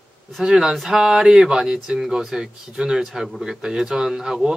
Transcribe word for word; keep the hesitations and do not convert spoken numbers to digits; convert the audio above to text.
사실 난 살이 많이 찐 것의 기준을 잘 모르겠다. 예전하고.